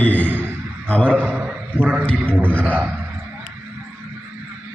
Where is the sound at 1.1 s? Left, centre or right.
Right.